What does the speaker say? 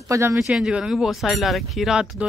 पजामे चेंज करूंगी, बहुत सारी ला रखी रात दो।